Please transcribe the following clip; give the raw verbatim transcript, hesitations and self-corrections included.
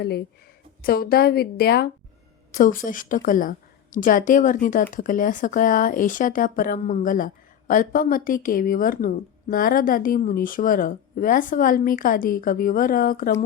चौदा विद्या चौसष्ट कला. ज्या ते वर्णिता थकल्या सकळा ऐशा त्या परम मंगला. अल्पमती केवी वर्णू नारदादी मुनीश्वर. व्यास वाल्मिकादी कविवर क्रमु.